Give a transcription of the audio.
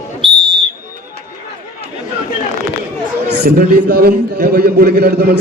Central team താവും KYM Pulikkal അടുത്ത.